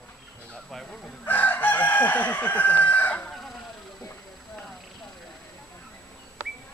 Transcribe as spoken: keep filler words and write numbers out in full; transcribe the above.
Not by a woman, of course.